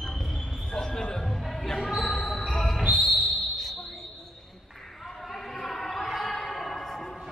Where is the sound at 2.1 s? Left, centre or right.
Centre.